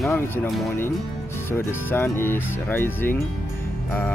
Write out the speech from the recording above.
Now it's in the morning, so the sun is rising.